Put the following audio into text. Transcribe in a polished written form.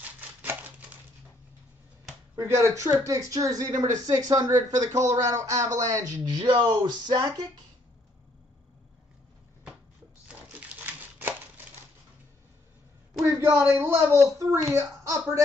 We've got a Triptych jersey number to 600 for the Colorado Avalanche, Joe Sakic. We've got a level 3 Upper